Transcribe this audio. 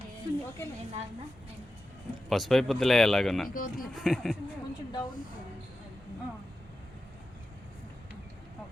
పసుపు అయిపోద్దిలే ఎలాగన్నా. కొంచెం డౌన్.